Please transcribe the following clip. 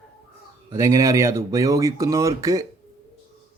അതെങ്ങനെ അറിയാം? അത് ഉപയോഗിക്കുന്നവർക്ക്.